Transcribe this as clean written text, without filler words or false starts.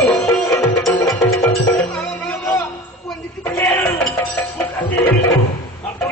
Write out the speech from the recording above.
ವಂದಿಸಿ.